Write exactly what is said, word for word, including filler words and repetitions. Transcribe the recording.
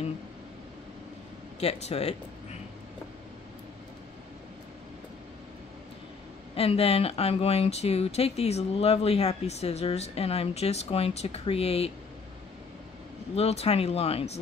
Get to it. And then I'm going to take these lovely happy scissors and I'm just going to create little tiny lines.